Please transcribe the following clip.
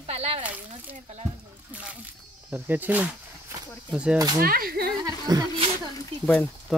Palabras, no tiene palabras. No. ¿Por qué, China? O sea, sí. Bueno.